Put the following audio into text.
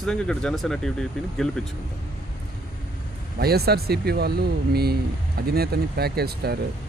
ఖచ్చితంగా ఇక్కడ జనసేన టీడీపీని గెలిపించుకుంటాం. వైఎస్ఆర్సీపీ వాళ్ళు మీ అధినేతని ప్యాకేజ్ స్టార్.